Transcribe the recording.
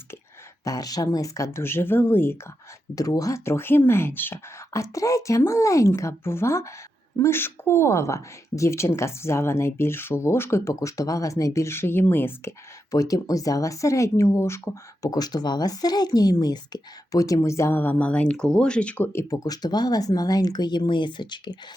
Перша миска дуже велика, друга трохи менша, а третя маленька була мишкова. Дівчинка взяла найбільшу ложку і покуштувала з найбільшої миски. Потім узяла середню ложку, покуштувала з середньої миски, потім узяла маленьку ложечку і покуштувала з маленької мисочки.